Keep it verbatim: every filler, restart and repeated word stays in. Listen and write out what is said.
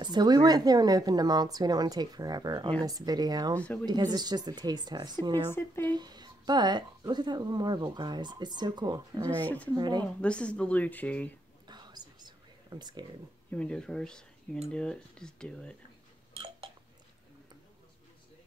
So we went through and opened them all because we don't want to take forever on Yeah. this video. So we because it's just a taste test, sippy, you know. Sippy. But look at that little marble, guys. It's so cool. All right, It just sits in the ready? bottle. This is the Luchi. Oh, it smells so weird. I'm scared. You wanna do it first? You gonna do it? Just do it.